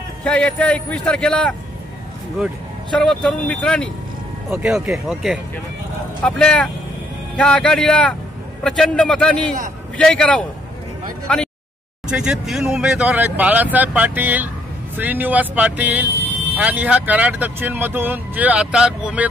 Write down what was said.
ह्या येत्या 21 तारखेला गुड. सर्व तरुण मित्रांनी okay okay okay आपल्या ह्या आघाडीला प्रचंड मतांनी विजयी करावं. आणि जे तीन उमेदवार आहेत, बाळासाहेब पाटील, श्रीनिवास पाटील आणि ह्या कराड दक्षिण मधून जे आता उमेदवार.